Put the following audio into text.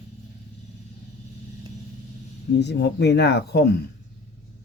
26 มีนาคม